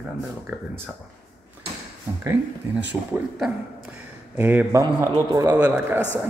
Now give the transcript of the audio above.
Grande de lo que pensaba. Ok, tiene su puerta. Vamos al otro lado de la casa.